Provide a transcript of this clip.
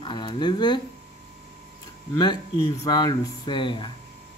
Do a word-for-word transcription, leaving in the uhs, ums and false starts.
À l'enlever, mais il va le faire.